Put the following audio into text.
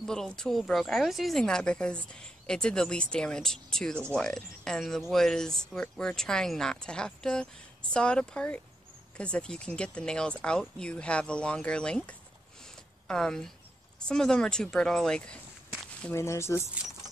little tool broke, I was using that because it did the least damage to the wood. And the wood is, we're trying not to have to saw it apart, because if you can get the nails out, you have a longer length. Some of them are too brittle, like, I mean, there's this